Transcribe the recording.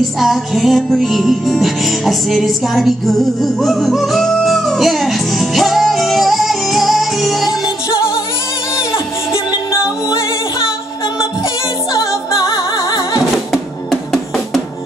I can't breathe. I said it's gotta be good. Yeah. Hey, yeah, yeah, yeah. Give me joy, give me no way out of my peace of mind.